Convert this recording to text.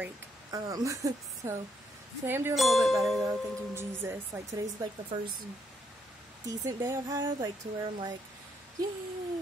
Break. So today I'm doing a little bit better though, thank you Jesus. Like today's like the first decent day I've had, like to where I'm like, yay!